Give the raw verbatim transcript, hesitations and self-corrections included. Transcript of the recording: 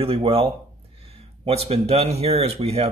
Really well. What's been done here is we have